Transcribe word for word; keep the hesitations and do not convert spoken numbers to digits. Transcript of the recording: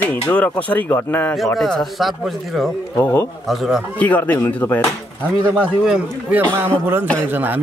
हिजो र कसरी घटना घटेछ? सात बजीतिर हो। हो हो हजुर। के गर्दै हुनुहुन्थ्यो तपाईँहरू? हामी त माथि उयो उयो मामा बुढा पनि छ एकजना। हामी।